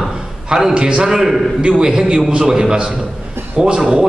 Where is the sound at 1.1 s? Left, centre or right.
Centre.